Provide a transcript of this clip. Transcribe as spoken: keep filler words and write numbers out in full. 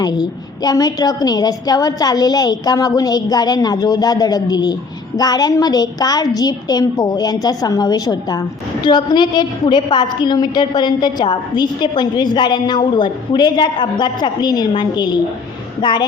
नाही. त्यामुळे ट्रकने रस्त्यावर चाललेल्या एकामागून एक गाड्यांना जोरदार धडक दिली. गाड्यांमध्ये car, jeep, tempo यांचा समावेश होता. ट्रकने थेट पुढे पाच किलोमीटरपर्यंतच्या वीस ते पंचवीस गाड्यांना उडवत पुढे जात अपघात साखळी निर्माण केली. गाड्या.